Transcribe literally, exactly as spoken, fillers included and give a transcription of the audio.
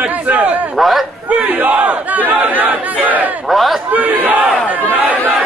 What? We are the ninety-nine percent! What? We are the ninety-nine.